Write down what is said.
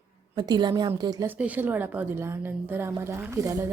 मग तिला मी आमच्या इथला स्पेशल वडापाव दिला. नंतर आम्हाला फिरायला.